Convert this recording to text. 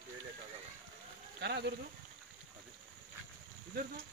ಕರ ಅದ್ರದ್ದು ಇದ್ರದ್ದು.